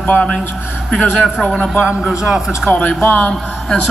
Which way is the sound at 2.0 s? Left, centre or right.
Centre.